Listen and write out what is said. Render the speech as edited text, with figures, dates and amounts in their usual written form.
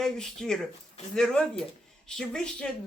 Щиро здоров'я, щоб ви ще.